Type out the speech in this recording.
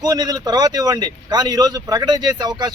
ఎక్కువ నిధులు తర్వాత ఇవ్వండి, కానీ ఈరోజు ప్రకటన చేసే అవకాశం.